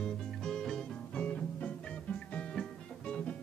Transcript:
(no speech)